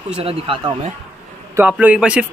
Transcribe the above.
आपको ज़रा दिखाता हूँ मैं, तो आप लोग एक बार सिर्फ।